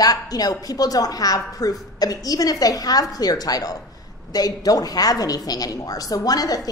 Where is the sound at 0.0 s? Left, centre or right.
Left.